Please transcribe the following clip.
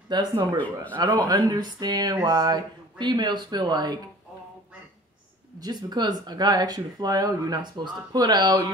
That's number one. I don't understand why females feel like just because a guy asks you to fly out, you're not supposed to put out, you're